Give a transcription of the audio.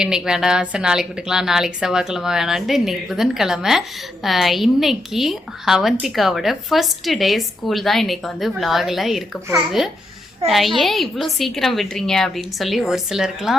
இன்னைக்கு வேண்டாம், சரி நாளைக்கு விட்டுக்கலாம், நாளைக்கு செவ்வாய்க்கிழமை வேணான்ட்டு இன்னைக்கு புதன்கிழமை. இன்னைக்கு அவந்திகாவோட first day school தான் இன்னைக்கு வந்து விலாகில் இருக்க போகுது. ஏன் இவ்வளோ சீக்கிரம் விடுறீங்க அப்படின்னு சொல்லி ஒரு சிலருக்குலாம்.